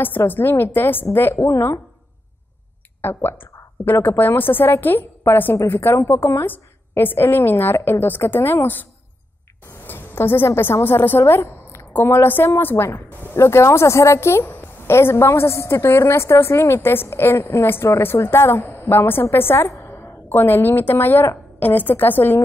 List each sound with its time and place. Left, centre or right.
0.3 s a woman's voice: left
3.0 s a sound: left
4.0 s a woman's voice: left
9.8 s a woman's voice: left